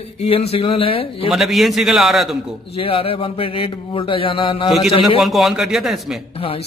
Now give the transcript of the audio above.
EN signal है। तो मतलब EN signal आ रहा है तुमको, ये आ रहा है 1.8 वोल्टेज आना, क्योंकि तुमने फोन को ऑन कर दिया था इसमें। हाँ।